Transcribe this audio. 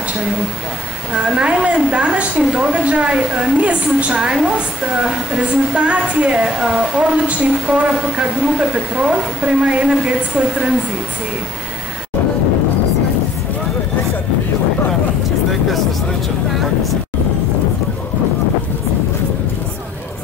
Naime, današnji događaj nije slučajnost, rezultat je odlučnih koraka Grupe Petrol prema energetskoj tranziciji. Neka se srećan.